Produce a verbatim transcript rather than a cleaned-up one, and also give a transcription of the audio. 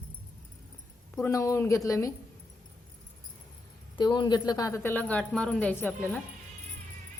पूर्ण ओवून घेतलं मी. ते ओवून घेतलं का आता त्याला गाठ मारून द्यायची आपल्याला.